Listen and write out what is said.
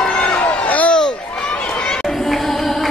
Oh!